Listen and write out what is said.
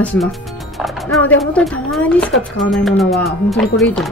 します。なので本当にたまにしか使わないものは本当にこれいいと思